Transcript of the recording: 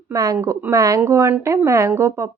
Mango. Mango అంటే mango పప్పు.